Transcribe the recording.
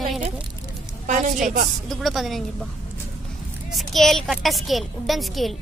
15 ரூபாய். இது கூட 15 ரூபாய். ஸ்கேல், கட்டை scale, wooden scale.